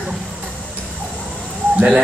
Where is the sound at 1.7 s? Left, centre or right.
Right.